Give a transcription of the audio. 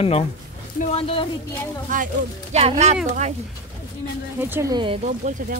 No. Me ando derritiendo. Ay, ya rato, ay. Échale dos bolsas de agua.